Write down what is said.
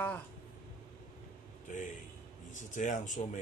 对，你是这样说没。